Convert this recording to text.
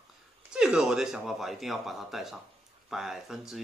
这个我得想办法，一定要把它带上，100%